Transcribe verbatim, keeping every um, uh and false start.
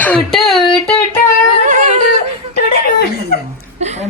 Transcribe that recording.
To, to, to, to, to, to.